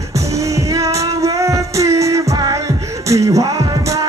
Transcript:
Me a work fi mine, me want.